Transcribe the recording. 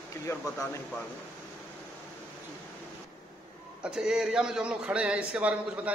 Clear बता नहीं पाऊंगा। अच्छा, ये एरिया में जो हम लोग खड़े हैं इसके बारे में कुछ बताएं।